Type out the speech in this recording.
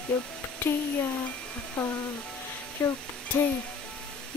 You're pretty, you're pretty.